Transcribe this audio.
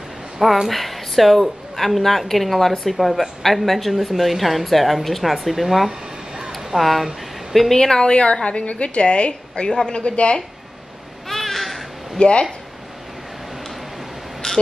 So I'm not getting a lot of sleep. I've mentioned this a million times that I'm just not sleeping well. But me and Ollie are having a good day. Are you having a good day? Yes?